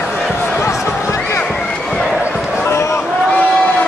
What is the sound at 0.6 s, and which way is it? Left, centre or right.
Basketball bounce, left.